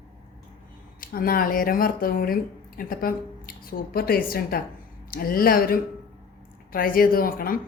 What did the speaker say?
ആ നാളികേരം വറുത്തതും കൂടി ഇട്ടപ്പം സൂപ്പർ ടേസ്റ്റ് ഉണ്ടാ. എല്ലാവരും ട്രൈ ചെയ്ത് നോക്കണം.